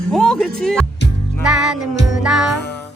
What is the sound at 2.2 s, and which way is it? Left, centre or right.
Music, centre.